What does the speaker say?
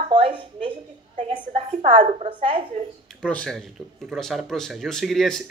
Após, mesmo que tenha sido arquivado, procede? Procede, doutora Sara, procede. Eu seguiria.